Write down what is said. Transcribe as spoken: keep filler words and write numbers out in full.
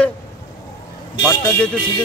বাট্টা যেহেতু সিজন।